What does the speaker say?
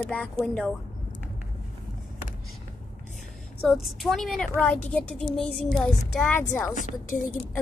The back window. So it's a 20-minute ride to get to the amazing guy's dad's house, but to the